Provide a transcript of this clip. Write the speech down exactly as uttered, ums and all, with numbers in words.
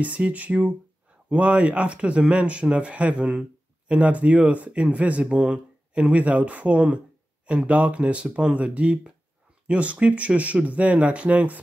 Beseech you, why after the mention of heaven and of the earth invisible and without form, and darkness upon the deep, your scripture should then at length.